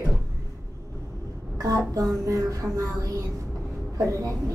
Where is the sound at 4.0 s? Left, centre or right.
Right.